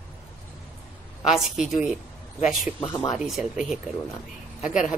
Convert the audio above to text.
आज की जो ये वैश्विक महामारी चल रही है कोरोना में, अगर हम